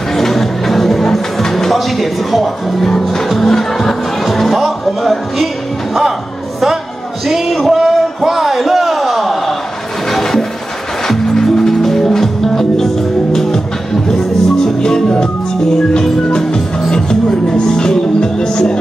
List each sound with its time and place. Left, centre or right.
0.1 s music: centre
2.9 s music: centre
7.2 s a sound: centre
10.1 s music: centre
14.8 s music: centre